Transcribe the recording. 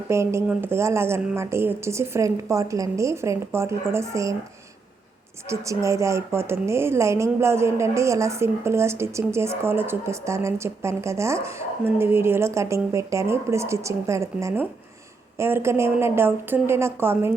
Painting ఉంటుందిగా అలాగనమాట. ఇవి వచ్చేసి ఫ్రంట్ పార్ట్లు అండి. ఫ్రంట్ పార్ట్లు కూడా సేమ్ స్టిచ్చింగ్ అయితే అయిపోతుంది. లైనింగ్ బ్లౌజ్ ఏంటంటే ఎలా సింపుల్గా స్టిచ్చింగ్ చేసుకోవాలో చూపిస్తానని చెప్పాను కదా, ముందు వీడియోలో కటింగ్ పెట్టాను, ఇప్పుడు స్టిచ్చింగ్ పెడుతున్నాను. ఎవరికైనా ఏమైనా డౌట్స్ ఉంటే నాకు కామెంట్.